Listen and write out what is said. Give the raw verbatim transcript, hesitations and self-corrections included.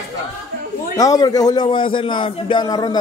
No, porque Julio voy a hacer la, ya en la ronda.